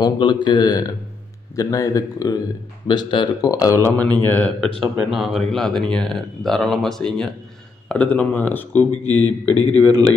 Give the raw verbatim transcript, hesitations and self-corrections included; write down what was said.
உங்களுக்கு என்ன இதுக்கு பெஸ்ட்டாக இருக்கோ, அதுவும் இல்லாமல் நீங்கள் பெட் ஷாப்பில் என்ன வாங்குறீங்களோ அதை நீங்கள் தாராளமாக செய்யுங்க. அடுத்து நம்ம ஸ்கூபிக்கு பெடிகிரி வேறு.